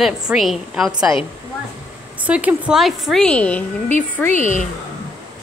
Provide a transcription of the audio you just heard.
It free outside. Why? So it can fly free and be free.